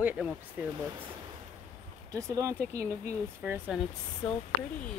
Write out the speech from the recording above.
Wake them up still, but just don't take in the views first, and it's so pretty.